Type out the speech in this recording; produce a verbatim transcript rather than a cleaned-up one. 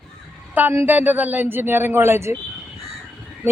തന്തേന്റെതല്ല engineering college.